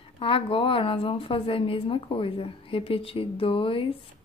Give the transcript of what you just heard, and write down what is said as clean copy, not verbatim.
Agora, nós vamos fazer a mesma coisa, repetir 2